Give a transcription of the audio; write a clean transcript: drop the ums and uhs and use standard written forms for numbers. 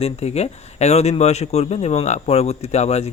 দিন থেকে 11 দিন বয়সে করবেন এবং পরবর্তীতে আবার।